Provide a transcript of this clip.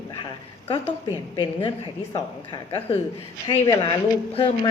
นะคะก็ต้องเปลี่ยนเป็นเงื่อนไขที่ 2 ค่ะ ก็คือให้เวลาลูกเพิ่มมาก